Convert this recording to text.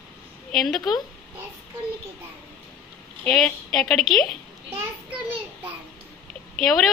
ఎందుకు? ఎక్కడికి? ఎవరు?